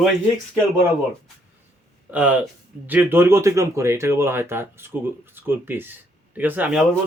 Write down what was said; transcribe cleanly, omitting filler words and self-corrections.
দৈহিক স্কেল বরাবর যে দৈর্ঘ্য অতিক্রম করে, এটাকে বলা হয় তার স্ক্রুর পিচ। ঠিক আছে, আমি আবার।